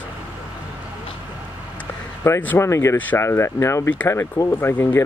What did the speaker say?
But I just want to get a shot of that. Now, it'd be kind of cool if I can get